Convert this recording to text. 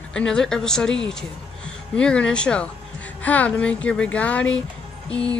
Another episode of YouTube. We're going to show how to make your Bugatti.